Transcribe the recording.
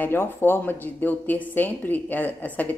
Melhor forma de eu ter sempre essa